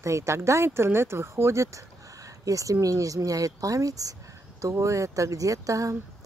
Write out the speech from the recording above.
И тогда интернет выходит, если мне не изменяет память, то это где-то